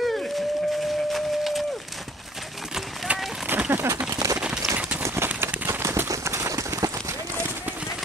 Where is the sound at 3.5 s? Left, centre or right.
Right.